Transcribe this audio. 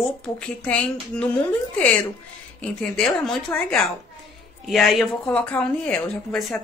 Grupo que tem no mundo inteiro, entendeu? É muito legal. E aí eu vou colocar o Niel. Já conversei.